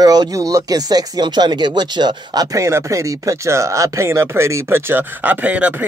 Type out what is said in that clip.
Girl, you looking sexy, I'm trying to get with ya. I paint a pretty picture. I paint a pretty picture. I paint a pretty.